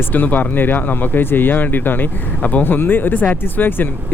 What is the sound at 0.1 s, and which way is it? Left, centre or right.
Speech, left.